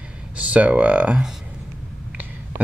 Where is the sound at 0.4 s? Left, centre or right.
Right.